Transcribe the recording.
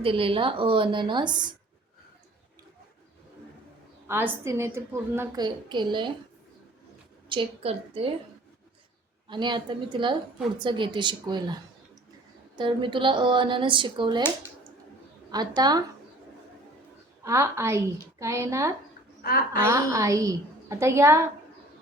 दिलेला अ अननस. आज तिने ते पूर्ण केलं आहे. चेक करते आणि आता मी तिला पुढचं घेते शिकवायला. तर मी तुला अ अननस शिकवलं आहे. आता आ आई काय येणार? आ. आ आई. आता या.